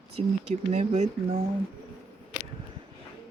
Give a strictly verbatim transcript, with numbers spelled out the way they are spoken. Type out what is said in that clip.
Цінників не видно.